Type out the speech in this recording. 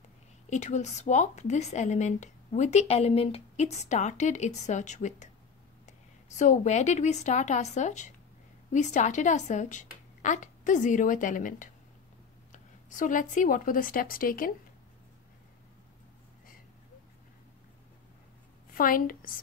It will swap this element with the element it started its search with. So where did we start our search? We started our search at the 0th element. So let's see what were the steps taken. Find